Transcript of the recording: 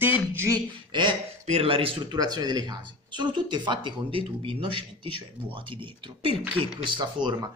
Ponteggi per la ristrutturazione delle case. Sono tutte fatte con dei tubi innocenti, cioè vuoti dentro. Perché questa forma?